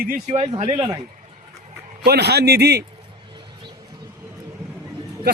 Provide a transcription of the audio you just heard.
निधीशिवाय झालेला नाही. पण हा निधी.